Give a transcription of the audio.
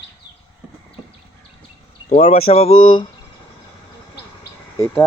তোমার বাসা বাবু? এটা।